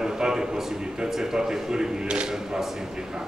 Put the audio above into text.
Toate posibilitățile, toate pârghiile pentru a se implica.